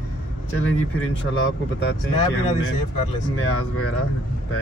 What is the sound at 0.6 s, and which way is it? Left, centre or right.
Speech, left.